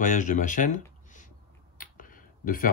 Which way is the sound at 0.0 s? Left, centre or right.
Left.